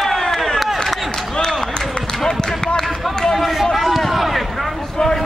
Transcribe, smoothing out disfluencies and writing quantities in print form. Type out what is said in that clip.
Chodźcie pany, spokojnie, spokojnie.